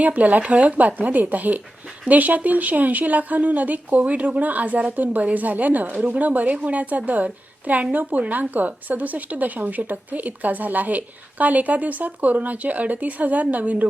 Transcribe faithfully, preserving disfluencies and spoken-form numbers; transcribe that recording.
आपल्याला ठळक बातम्या देत आहे. देशातील शहाऐंशी लाखांहून अधिक कोविड रुग्ण आजारातून बरे झाल्यानं रुग्ण बरे होण्याचा दर त्र्याण्णव पूर्णांक सदुसष्ट दशांश टक्के इतका झाला आहे. काल एका दिवसात कोरोनाचे अडतीस हजार नवीन.